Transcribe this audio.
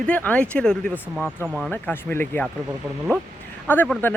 ഇത് ആഴ്ചയിൽ ഒരു ദിവസം മാത്രമാണ് കാശ്മീരിലേക്ക് യാത്ര പുറപ്പെടുന്നുള്ളൂ. അതേപോലെ തന്നെ.